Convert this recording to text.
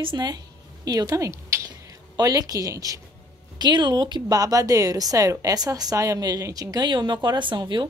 Né? E eu também. Olha aqui, gente. Que look babadeiro, sério. Essa saia, minha gente, ganhou meu coração, viu?